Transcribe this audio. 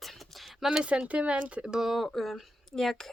Mamy sentyment, bo jak